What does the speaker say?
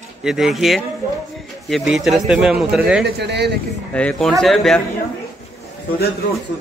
ये देखिए, ये बीच रास्ते में हम उतर गए। ये कौन से है?